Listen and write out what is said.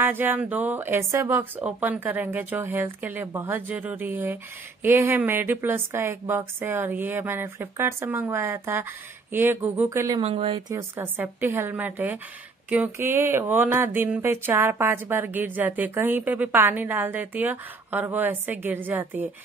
आज हम दो ऐसे बॉक्स ओपन करेंगे जो हेल्थ के लिए बहुत जरूरी है। ये है मेडीप्लस का एक बॉक्स है और ये मैंने फ्लिपकार्ट से मंगवाया था। ये गुगू के लिए मंगवाई थी, उसका सेफ्टी हेलमेट है, क्योंकि वो ना दिन पे 4-5 बार गिर जाती है, कहीं पे भी पानी डाल देती है और वो ऐसे गिर जाती है।